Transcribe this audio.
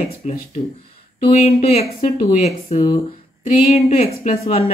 X plus 2, 2 into x 2x, 3 into x plus 1.